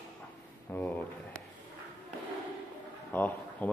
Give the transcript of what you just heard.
OK，好，我们。